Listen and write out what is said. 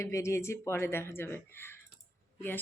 বেরিয়েছি, পরে দেখা যাবে। গ্যাস।